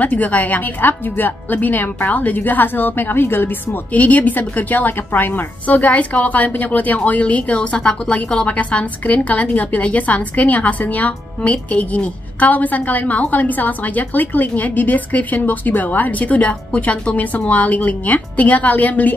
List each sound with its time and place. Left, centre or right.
0.0 s speech: left